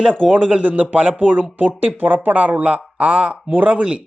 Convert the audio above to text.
ചില കോണുകളിൽ നിന്ന് പലപ്പോഴും പൊട്ടിപ്പുറപ്പെടാറുള്ള ആ മുറവിളി.